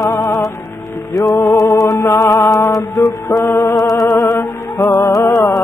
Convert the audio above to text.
जो ना दुख।